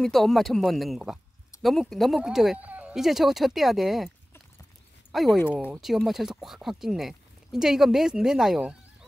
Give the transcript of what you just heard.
또 엄마 젖 먹는 거 봐. 너무 너무 저 이제 저거 젖 떼야 돼. 아이고, 아이고, 지 엄마 젖을 콱콱 찍네. 이제 이거 매나요.